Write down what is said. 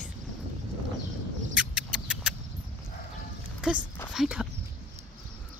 Kız, Fanko.